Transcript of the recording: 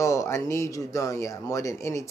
I need you, Donya, more than any.